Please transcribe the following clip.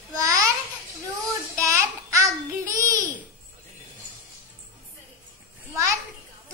Were rude and ugly. 1.